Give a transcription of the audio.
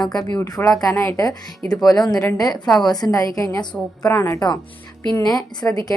ഒക്കെ ബ്യൂട്ടിഫുൾ ആക്കാനായിട്ട് ഇതുപോലെ ഒന്ന് രണ്ട് ഫ്ലവേഴ്സ് ഉണ്ടായി കഴിഞ്ഞാൽ സൂപ്പറാണ് കേട്ടോ. പിന്നെ ശ്രദ്ധിക്കേണ്ട.